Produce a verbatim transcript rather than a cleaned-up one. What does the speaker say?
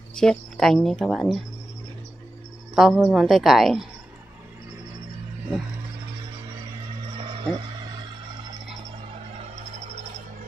Chiết cành này các bạn nhé, to hơn ngón tay cái. Đấy.